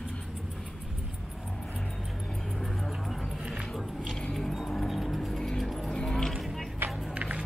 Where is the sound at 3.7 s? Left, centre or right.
Centre.